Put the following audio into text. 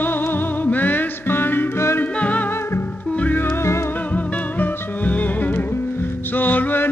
Me espanta el mar furioso, solo en